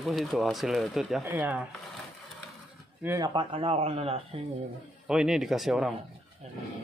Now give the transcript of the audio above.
Bagus itu hasilnya itu ya. Iya. Ini dapat ada orang donasi. Oh, ini dikasih orang.